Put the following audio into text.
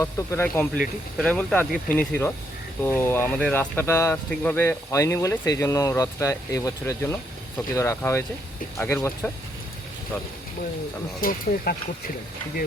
রথ তো প্রায় কমপ্লিটই, প্রায় বলতে আজকে ফিনিশই রথ। তো আমাদের রাস্তাটা ঠিকভাবে হয়নি বলে সেই জন্য রথটা এই বছরের জন্য স্থগিত রাখা হয়েছে। আগের বছর রথ চালু হবে। উৎসবের সঙ্গে কাজ করছিলেন, এই যে।